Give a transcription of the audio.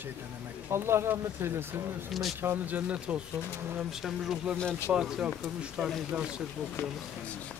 Allah rahmet eylesin. Mekanı cennet olsun. Hemşehri ruhlarına El Fatiha okuyalım. 3 tane İhlas-ı Şerif okuyalım.